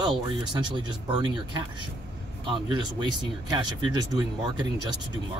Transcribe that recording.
Or you're essentially just burning your cash. You're just wasting your cash. If you're just doing marketing just to do marketing.